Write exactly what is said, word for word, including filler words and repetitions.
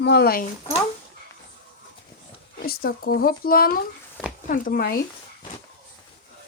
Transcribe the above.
Маленька. Ось такого плану. Handmade.